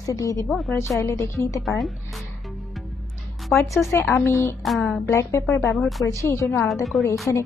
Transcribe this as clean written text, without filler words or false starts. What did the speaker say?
দিয়ে দিব, আপনারা চাইলে দেখে নিতে পারেন। হোয়াইট সসে আমি ব্ল্যাক পেপার ব্যবহার করেছি, এই জন্য আলাদা করে এখানে।